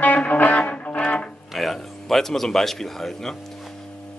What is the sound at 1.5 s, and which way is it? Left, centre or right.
A man's voice, centre.